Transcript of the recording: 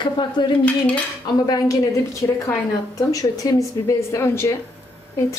Kapaklarım yeni ama ben gene de bir kere kaynattım. Şöyle temiz bir bezle önce